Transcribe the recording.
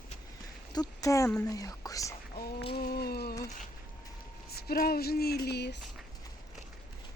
Тут темно якось. О, справжній ліс.